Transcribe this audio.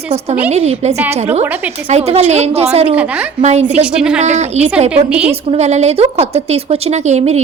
తీసుకొస్తామని రీప్లేస్ ఇచ్చారు. అయితే వాళ్ళు ఏం చేశారు, మా ఇంటి దగ్గర ఉన్న ఈ ట్రైపోడ్ని తీసుకుని వెళ్ళలేదు, కొత్తది తీసుకొచ్చి నాకు ఏమీ.